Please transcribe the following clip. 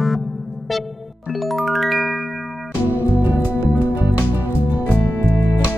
(no speech)